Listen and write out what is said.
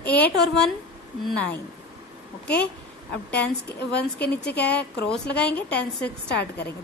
8 और 1 9। ओके, अब टेंस के वंस के नीचे क्या है, क्रॉस लगाएंगे, 10 से स्टार्ट करेंगे।